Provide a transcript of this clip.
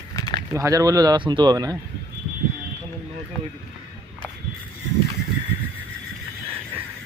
তুমি হাজার বললেও দাদা শুনতে পাবে না, হ্যাঁ।